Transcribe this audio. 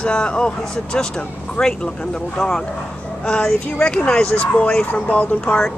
Oh, he's just a great looking little dog. If you recognize this boy from Baldwin Park,